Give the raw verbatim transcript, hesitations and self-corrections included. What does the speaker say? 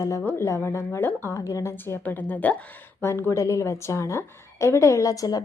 ജലവും ലവണങ്ങളും ആഗിരണം ചെയ്യപ്പെടുന്നത് വൻകുടലിൽ വെച്ചാണ്. ഇവിടെയുള്ള ചില.